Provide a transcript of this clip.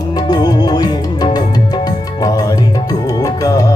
എന്നും മാറിപ്പോകാ.